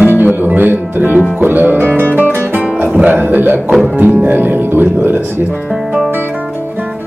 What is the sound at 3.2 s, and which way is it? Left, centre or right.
Speech, right.